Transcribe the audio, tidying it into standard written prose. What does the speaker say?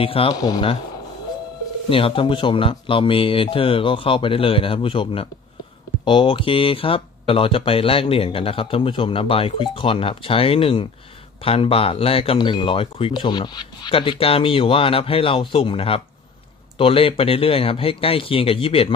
ครับผมนะ นี่ครับท่านผู้ชมนะ เรามี Enter ก็เข้าไปได้เลยนะท่านผู้ชมนะ โอเคครับเดี๋ยวเราจะไปแลกเหรียญกันนะครับท่านผู้ชมนะ buy quick coin นะครับ ใช้ 1,000 บาทแลกกับ100 quick ผู้ชมนะกติกามีอยู่ว่านะให้เราสุ่มนะครับ ตัวเลขไปเรื่อยๆนะครับ ให้ใกล้เคียงกับ 21